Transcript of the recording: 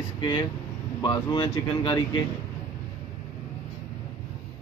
इसके बाजू हैं चिकनकारी के।